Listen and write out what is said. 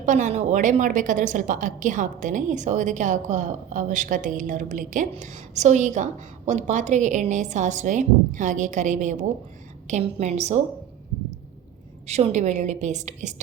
ಸ್ವಲ್ಪ ನಾನು ವಡೆ ಮಾಡಬೇಕಾದ್ರೆ ಸ್ವಲ್ಪ ಅಕ್ಕಿ ಹಾಕ್ತೇನೆ. ಸೊ ಇದಕ್ಕೆ ಹಾಕುವ ಅವಶ್ಯಕತೆ ಇಲ್ಲ ರುಬ್ಬಲಿಕ್ಕೆ. ಸೊ ಈಗ ಒಂದು ಪಾತ್ರೆಗೆ ಎಣ್ಣೆ, ಸಾಸಿವೆ, ಹಾಗೆ ಕರಿಬೇವು, ಕೆಂಪು ಮೆಣಸು, ಶುಂಠಿ ಬೆಳ್ಳುಳ್ಳಿ ಪೇಸ್ಟ್ ಇಷ್ಟು.